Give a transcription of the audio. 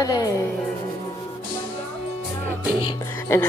And